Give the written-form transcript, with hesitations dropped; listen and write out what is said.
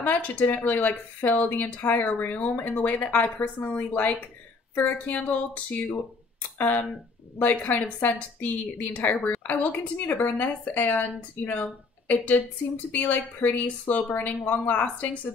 Much. It didn't really like fill the entire room in the way that I personally like for a candle to like kind of scent the entire room. I will continue to burn this, and you know, it did seem to be like pretty slow burning, long lasting. So